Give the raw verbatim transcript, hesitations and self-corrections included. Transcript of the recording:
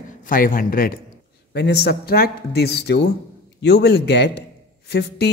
five hundred. When you subtract these two, you will get fifty.